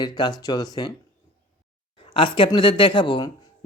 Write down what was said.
কাজ চলছে। আজকে আপনাদের দেখাবো।